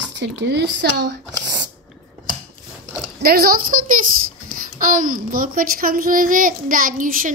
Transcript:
To do so. There's also this book which comes with it that you should